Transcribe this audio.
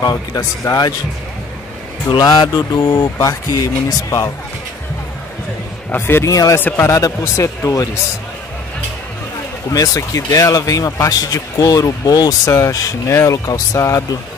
Aqui da cidade, do lado do Parque Municipal. A feirinha ela é separada por setores. No começo aqui dela vem uma parte de couro, bolsa, chinelo, calçado.